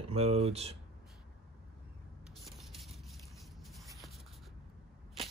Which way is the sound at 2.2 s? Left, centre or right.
Centre.